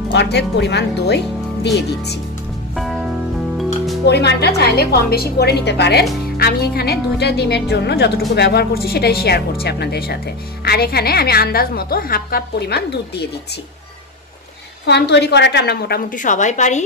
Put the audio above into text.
অর্ধেক পরিমাণ দই দিয়ে দিচ্ছি। পরিমাণটা চাইলে কম বেশি করে নিতে পারেন। আমি এখানে দুইটা ডিমের জন্য যতটুকু ব্যবহার করছি সেটাই শেয়ার করছি আপনাদের সাথে। আর এখানে আমি আন্দাজ মতো হাফ কাপ পরিমাণ দুধ দিয়ে দিচ্ছি। ফর্ম তৈরি করাটা আমরা মোটামুটি সবাই পারি।